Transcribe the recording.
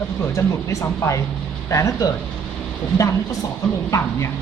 เผลอๆจะหลุดด้วยซ้ำไป แต่ถ้าเกิดผมดันให้ข้อศอกเขาลงต่ำเนี่ย